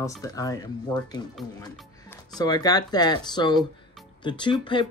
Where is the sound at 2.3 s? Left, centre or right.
Centre.